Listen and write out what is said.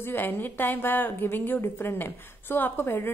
You any time by giving you different name. So आपको।